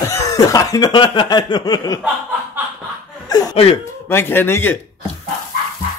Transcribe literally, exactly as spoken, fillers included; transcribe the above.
Nej, nej, nej, nej. Okay, man kan ikke.